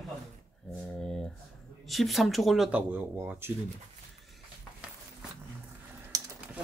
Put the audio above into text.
13초 걸렸다고요? 와, 지리네.